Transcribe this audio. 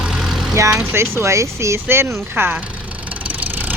ยางสวยๆ4เส้นค่ะ